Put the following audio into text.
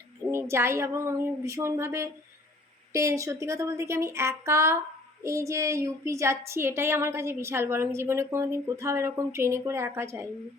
আমি যাই এবং আমি ভীষণভাবে টেন্স। সত্যি কথা বলতে কি, আমি একা এই যে ইউপি যাচ্ছি, এটাই আমার কাছে বিশাল বড়। আমি জীবনে কোনো দিন কোথাও এরকম ট্রেনে করে একা যাইনি।